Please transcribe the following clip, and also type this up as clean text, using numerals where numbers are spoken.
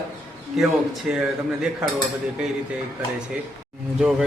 કેવો છે, તમને દેખાડું આ બધે કઈ રીતે કરે છે. જો.